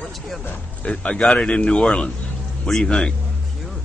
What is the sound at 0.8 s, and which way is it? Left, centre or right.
Speech, left.